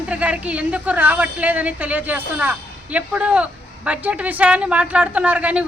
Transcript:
మంత్రి గారికి ఎందుకు రావట్లేదని తెలియజేస్తున్నా. ఎప్పుడు బడ్జెట్ విషయాన్ని మాట్లాడుతున్నారు కానీ.